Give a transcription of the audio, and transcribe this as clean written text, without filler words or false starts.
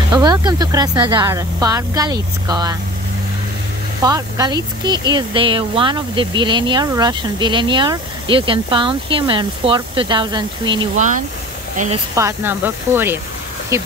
Welcome to Krasnodar, Park Galitsky. Park Galitsky is the one of the billionaire, Russian billionaire. You can find him in Forbes 2021 in the spot number 40. He